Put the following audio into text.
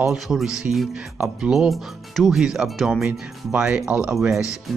Also received a blow to his abdomen by Al-Awais.